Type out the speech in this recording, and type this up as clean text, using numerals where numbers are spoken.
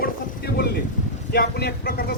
सत्य बोलले की आपण एक प्रकारचा.